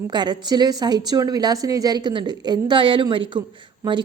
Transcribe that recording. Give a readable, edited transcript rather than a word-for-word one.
കരച്ചിൽ സഹിച്ചുകൊണ്ട് വിലാസിനി വിചാരിക്കുന്നുണ്ട്, എന്തായാലും മരിക്കും.